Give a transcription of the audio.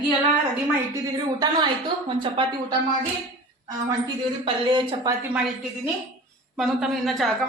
ಎಲ್ಲ ರೆಡಿ ಮಾಡಿ ಇಟ್ಟಿದ್ದೀವಿ. ಊಟನೂ ಆಯಿತು. ಒಂದು ಚಪಾತಿ ಊಟ ಮಾಡಿ ಹೊಂಟಿದೀವಿ. ಪಲ್ಯ ಚಪಾತಿ ಮಾಡಿ ಇಟ್ಟಿದ್ದೀನಿ. ಮನು ತನು ಇನ್ನೂ ಜಳಕ.